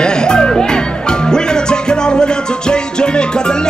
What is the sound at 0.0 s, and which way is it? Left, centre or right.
Music, centre.